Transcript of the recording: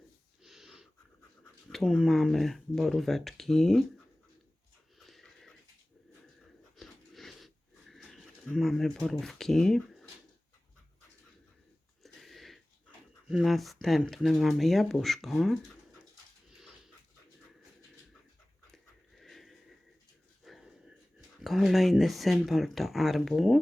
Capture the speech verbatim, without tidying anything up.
Tu mamy boróweczki. Mamy borówki. Następne mamy jabłuszko. Kolejny symbol to arbuz.